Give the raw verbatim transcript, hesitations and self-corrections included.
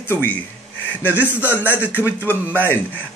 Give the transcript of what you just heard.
Now this is a lot that coming to my mind.